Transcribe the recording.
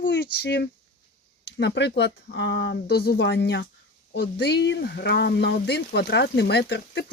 Наприклад, дозування 1 грам на 1 квадратний метр.